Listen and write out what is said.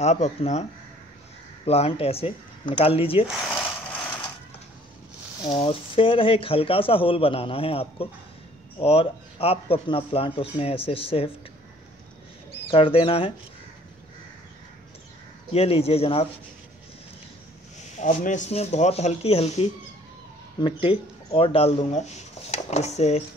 आप अपना प्लांट ऐसे निकाल लीजिए और फिर एक हल्का सा होल बनाना है आपको और आपको अपना प्लांट उसमें ऐसे शिफ्ट कर देना है। ये लीजिए जनाब, अब मैं इसमें बहुत हल्की हल्की मिट्टी और डाल दूंगा जिससे।